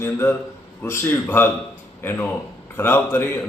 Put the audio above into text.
અંદર કૃષિ વિભાગ એનો ઠરાવ કરી.